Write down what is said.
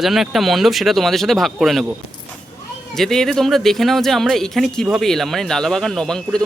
সাজানো একটা মণ্ডপ, সেটা তোমাদের সাথে ভাগ করে নেব। যেতে যেতে তোমরা দেখে নাও যে আমরা এখানে কীভাবে এলাম, মানে লালাবাগান নবাঙ্কুরে।